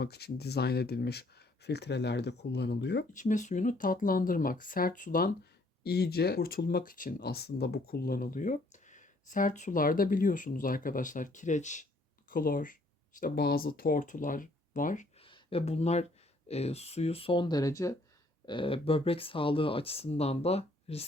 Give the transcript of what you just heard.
İçin dizayn edilmiş filtrelerde kullanılıyor. İçme suyunu tatlandırmak, sert sudan iyice kurtulmak için aslında bu kullanılıyor. Sert sularda biliyorsunuz arkadaşlar kireç, klor, işte bazı tortular var ve bunlar suyu son derece böbrek sağlığı açısından da riskli.